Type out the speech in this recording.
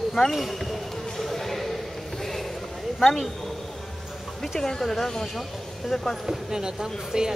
Mami. Mami. ¿Viste que hay colorado como yo? Es el 4. No, no, tan fea.